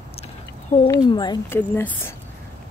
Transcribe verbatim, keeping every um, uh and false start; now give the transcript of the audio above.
Oh my goodness.